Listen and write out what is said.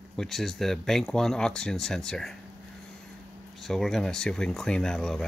Which is the Bank One oxygen sensor. So we're gonna see if we can clean that a little bit.